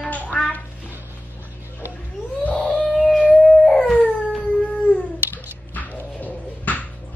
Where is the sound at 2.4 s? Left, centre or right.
Left.